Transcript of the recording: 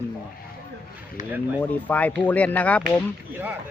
ทีมโมดิฟายผู้เล่นนะครับผม